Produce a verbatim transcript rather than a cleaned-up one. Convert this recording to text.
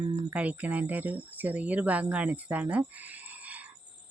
കഴിക്കണതിന്റെ ഒരു ചെറിയൊരു ഭാഗം കാണിച്ചതാണ്.